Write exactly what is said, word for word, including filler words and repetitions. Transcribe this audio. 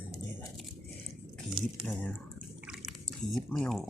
เนี่ย คีบเลยนะ คีบไม่ออก